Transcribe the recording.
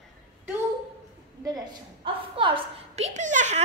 to the restaurant. Of course, people are